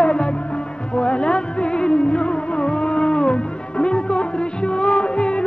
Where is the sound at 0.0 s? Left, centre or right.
Left.